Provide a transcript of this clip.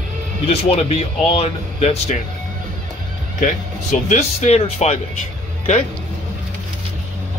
You just want to be on that standard. Okay, so this standard's 5-inch, okay?